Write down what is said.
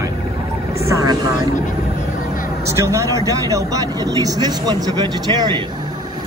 Sauropod. Still not our dino, but at least this one's a vegetarian.